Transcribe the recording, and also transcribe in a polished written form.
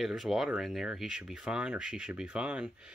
There's water in there. He should be fine, or she should be fine.